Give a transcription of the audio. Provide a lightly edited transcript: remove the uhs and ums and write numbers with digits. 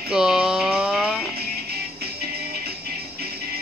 Ko.